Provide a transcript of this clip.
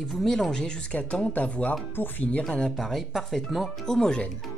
Et vous mélangez jusqu'à temps d'avoir pour finir un appareil parfaitement homogène.